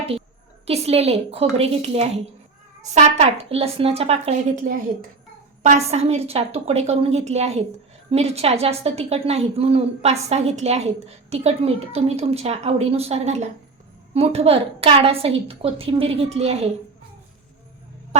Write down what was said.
किसलेले खोबरे घेतले आहे. 7-8 लसणाच्या पाकळ्या घेतल्या आहेत. 5-6 मिरच्या तुकडे करून घेतले आहेत. मिरच्या जास्त तिखट नाहीत म्हणून 5-6 घेतल्या आहेत. तिखट मीठ तुम्ही तुमच्या आवडीनुसार घाला. मुठभर काडासहित कोथिंबीर घेतली आहे.